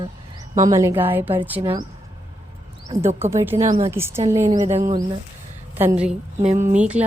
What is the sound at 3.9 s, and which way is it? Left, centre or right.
Speech, centre.